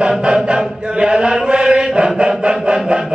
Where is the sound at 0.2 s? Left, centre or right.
Right.